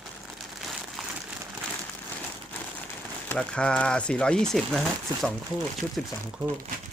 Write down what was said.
ราคา 420 นะฮะ 12 คู่ ชุด 12 คู่